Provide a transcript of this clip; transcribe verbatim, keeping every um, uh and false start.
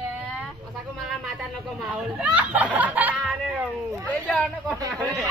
Mas aku malah macan kok maul. Aneh dong. Iya, kok.